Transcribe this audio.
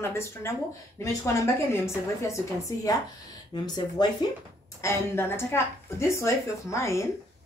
Na best friend yangu nimechukua namba yake, nimemsave wifi, as you can see here, nimemsave wifi, and nataka this wife of mine.